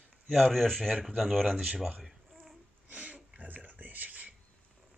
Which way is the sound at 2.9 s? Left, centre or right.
Right.